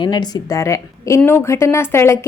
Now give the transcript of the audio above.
ನಡೆಸಿದ್ದಾರೆ. ಇನ್ನು ಘಟನಾ ಸ್ಥಳಕ್ಕೆ.